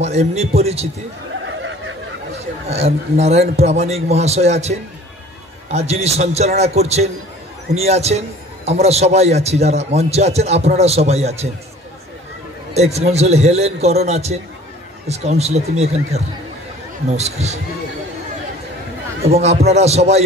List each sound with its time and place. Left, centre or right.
0.0 s a man's voice: right
1.5 s snicker: right
2.7 s a man's voice: right
12.7 s a man's voice: right
19.4 s a man's voice: right